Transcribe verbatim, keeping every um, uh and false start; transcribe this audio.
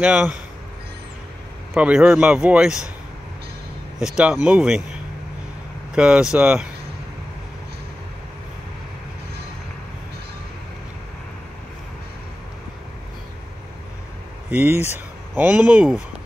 Now, probably heard my voice and stopped moving, 'cause uh, he's on the move.